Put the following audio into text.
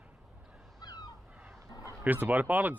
Here's the waterfall.